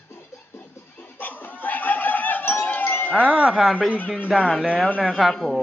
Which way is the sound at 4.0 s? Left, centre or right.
Left.